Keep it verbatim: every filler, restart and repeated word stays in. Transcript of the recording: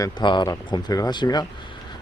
센터라고 검색을 하시면.